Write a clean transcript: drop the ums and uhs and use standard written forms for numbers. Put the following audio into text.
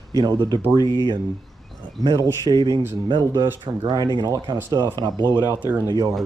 you know, the debris and metal shavings and metal dust from grinding and all that kind of stuff, and I blow it out there in the yard.